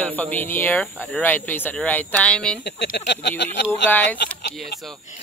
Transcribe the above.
For being here at the right place at the right timing to be with you guys. Yeah, so.